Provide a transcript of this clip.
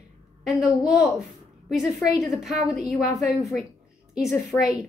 And the love. But he's afraid of the power that you have over him. He's afraid.